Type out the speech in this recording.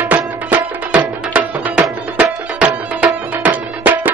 (no speech)